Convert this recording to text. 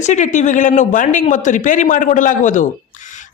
LCD ಟಿವಿಗಳನ್ನು bonding ಮತ್ತು repair ಮಾಡಿಕೊಡಲಾಗುವುದು.